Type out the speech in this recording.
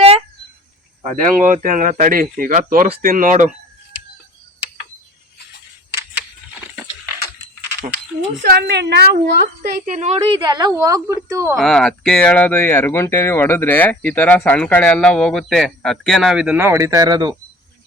ಅದ್ಹೆಂಗ್ ಹೋಗುತ್ತೆ ಅಂದ್ರ ತಡಿ, ಈಗ ತೋರಿಸ್ತೀನಿ ನೋಡು. ಹ್ಞೂ ಸ್ವಾಮಿ ಅಣ್ಣ, ಹೋಗ್ತೈತೆ ನೋಡು, ಇದೆಲ್ಲ ಹೋಗ್ಬಿಡ್ತು. ಹಾ, ಅದಕ್ಕೆ ಹೇಳೋದು, ಈ ಅರಗುಂಟೆಲಿ ಹೊಡೆದ್ರೆ ಈ ತರ ಸಣ್ಣ ಕಳೆ ಎಲ್ಲ ಹೋಗುತ್ತೆ. ಅದಕ್ಕೆ ನಾವ್ ಇದನ್ನ ಹೊಡಿತಾ ಇರೋದು.